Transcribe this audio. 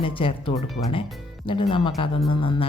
ചേർത്ത് കൊടുക്കുവാണേ. എന്നിട്ട് നമുക്കതൊന്ന് നന്നായി.